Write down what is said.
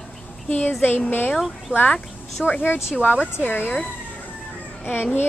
He is a male, black, short-haired Chihuahua Terrier, and he